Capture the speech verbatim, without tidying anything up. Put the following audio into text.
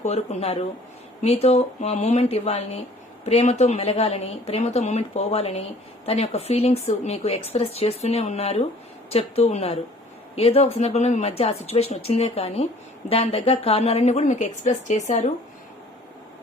కోరుకుంటున్నారు. మీతో మూమెంట్ ఇవ్వాలని, ప్రేమతో మెలగాలని, ప్రేమతో మూమెంట్ పోవాలని తన యొక్క ఫీలింగ్స్ మీకు ఎక్స్ప్రెస్ చేస్తూనే ఉన్నారు, చెప్తూ ఉన్నారు. ఏదో ఒక సందర్భంలో మీ మధ్య ఆ సిచ్యువేషన్ వచ్చిందే కానీ దాని దగ్గర కారణాలన్నీ కూడా మీకు ఎక్స్ప్రెస్ చేశారు.